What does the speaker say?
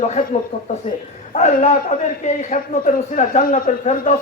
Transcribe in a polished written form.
খেদমত করতেছে। আল্লাহ তাদেরকে এই খেদমতের উসিলা জান্নাতুল ফেরদাউস।